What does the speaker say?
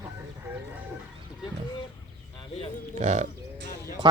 ก็